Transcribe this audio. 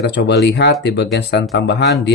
Kita coba lihat di bagian stand tambahan, dia